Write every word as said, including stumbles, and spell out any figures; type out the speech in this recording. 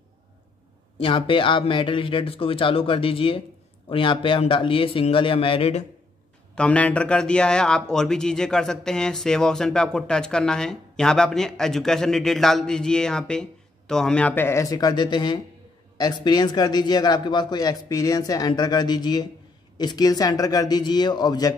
यहाँ पे आप मैरिटल स्टेटस को भी चालू कर दीजिए और यहाँ पे हम डालिए सिंगल या मैरिड। तो हमने एंटर कर दिया है। आप और भी चीज़ें कर सकते हैं। सेव ऑप्शन पे आपको टच करना है। यहाँ पे अपनी एजुकेशन डिटेल डाल दीजिए यहाँ पे, तो हम यहाँ पे ऐसे कर देते हैं। एक्सपीरियंस कर दीजिए, अगर आपके पास कोई एक्सपीरियंस है एंटर कर दीजिए। स्किल्स एंटर कर दीजिए। ऑब्जेक्ट।